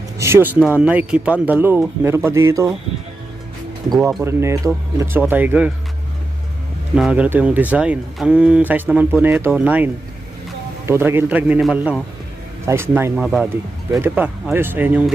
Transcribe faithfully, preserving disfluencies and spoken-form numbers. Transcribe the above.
Shoes na Nike Panda Low. Meron pa dito. Guwapo rin nito. Onitsuka Tiger. Na ganito yung design. Ang size naman po nito, nine. To drag in drag, minimal lang oh. Size nine mga buddy. Pwede pa. Ayos. Ayan yung